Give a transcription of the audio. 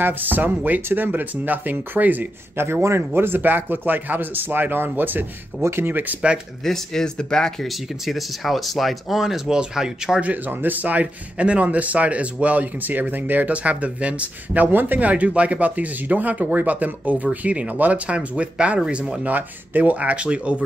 Have some weight to them, but it's nothing crazy. Now, if you're wondering, what does the back look like? How does it slide on? What can you expect? This is the back here. So you can see this is how it slides on, as well as how you charge it is on this side. And then on this side as well, you can see everything there. It does have the vents. Now, one thing that I do like about these is you don't have to worry about them overheating. A lot of times with batteries and whatnot, they will actually